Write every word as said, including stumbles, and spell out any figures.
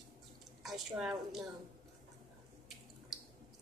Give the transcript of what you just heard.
I sure I don't know.